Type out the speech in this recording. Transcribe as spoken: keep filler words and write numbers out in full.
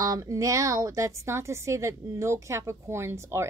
Um, now, that's not to say that no Capricorns are